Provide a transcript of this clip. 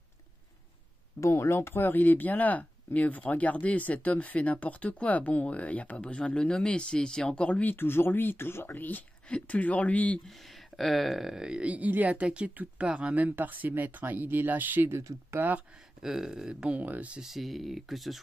Bon, l'empereur, il est bien là, mais regardez, cet homme fait n'importe quoi. Bon, il n'y a pas besoin de le nommer, c'est encore lui, toujours lui, toujours lui, toujours lui. Il est attaqué de toutes parts, hein, même par ses maîtres. Hein. Il est lâché de toutes parts. Bon, c'est que ce soit.